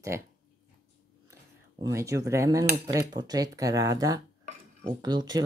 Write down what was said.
U međuvremenu, pre početka rada, uključila